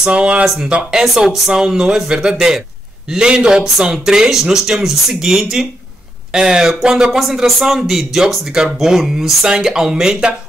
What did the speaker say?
Ácida. Então, essa opção não é verdadeira. Lendo a opção 3, nós temos o seguinte: quando a concentração de dióxido de carbono no sangue aumenta,